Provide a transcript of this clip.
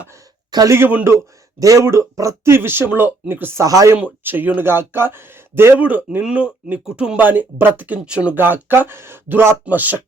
కలిగి ఉండు. దేవుడు ప్రతి విషయంలో నీకు సహాయము చెయ్యునుగాక. దేవుడు నిన్ను నీ కుటుంబాన్ని బ్రతికించునుగాక. దురాత్మ శక్తి.